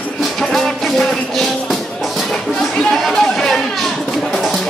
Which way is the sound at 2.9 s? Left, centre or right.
Centre.